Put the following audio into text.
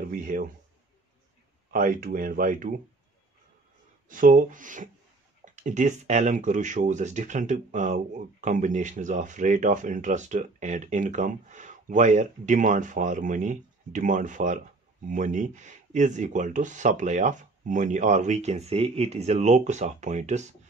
We have I2 and Y2. So this LM curve shows us different combinations of rate of interest and income, where demand for money is equal to supply of money, or we can say it is a locus of points.